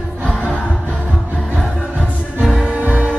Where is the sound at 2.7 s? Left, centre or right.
Right.